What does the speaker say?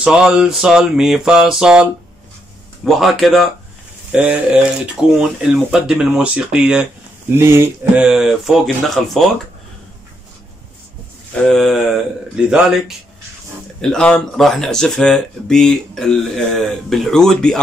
صول صول مي فا صول، وهكذا تكون المقدمة الموسيقية لفوق النخل فوق. لذلك الآن راح نعزفها بالعود.